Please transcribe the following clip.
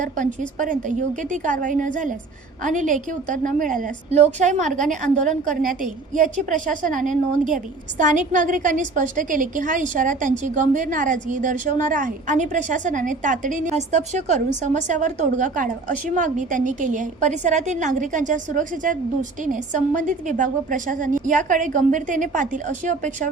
25 पर्यंत योग्य ती कारवाई न झाल्यास आणि लेखी उत्तर न मिळाल्यास लोकशाही मार्गाने आंदोलन करण्यात येईल, याची प्रशासनाने नोंद घ्यावी. स्थानिक नागरिकांनी स्पष्ट केले की हा इशारा त्यांची गंभीर नाराजगी दर्शवणारा आहे आणि प्रशासनाने तातडीने हस्तक्षेप करून समस्यावर तोडगा काढावा, अशी मागणी त्यांनी केली आहे. परिसरातील नागरिकांच्या सुरक्षेच्या दृष्टीने संबंधित विभाग व प्रशासन याकडे गंभीरतेने पाहतील अशी अपेक्षा.